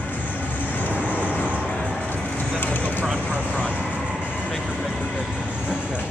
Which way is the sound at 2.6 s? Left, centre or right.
Left.